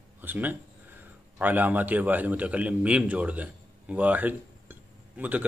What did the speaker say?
उसमें अलामत वाहिद मुतकल्लिम मीम जोड़ दें। वाहिद।